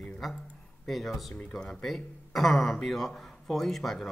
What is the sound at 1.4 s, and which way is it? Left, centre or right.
Speech, centre.